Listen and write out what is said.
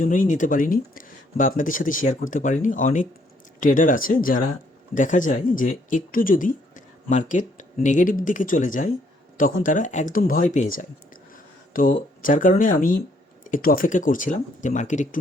জন্যই নিতে পারিনি বা আপনাদের সাথে শেয়ার করতে পারিনি। অনেক ট্রেডার আছে যারা দেখা যায় যে একটু যদি মার্কেট নেগেটিভ দিকে চলে যায় তখন তারা একদম ভয় পেয়ে যায়। তো যার কারণে আমি একটু অপেক্ষা করছিলাম যে মার্কেট একটু।